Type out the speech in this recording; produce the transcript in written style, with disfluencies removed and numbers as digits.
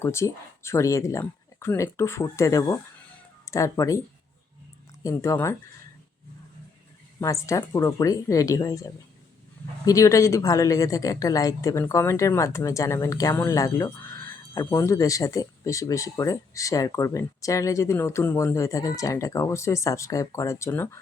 কুচি ছড়িয়ে দিলাম। এখন একটু ফুটতে দেব, তারপরেই কিন্তু আমার মাছটা পুরোপুরি রেডি হয়ে যাবে। ভিডিওটা যদি ভালো লেগে থাকে একটা লাইক দেবেন, কমেন্টের মাধ্যমে জানাবেন কেমন লাগলো, আর বন্ধুদের সাথে বেশি বেশি করে শেয়ার করবেন। চ্যানেলে যদি নতুন বন্ধু হয়ে থাকেন চ্যানেলটাকে অবশ্যই সাবস্ক্রাইব করার জন্য।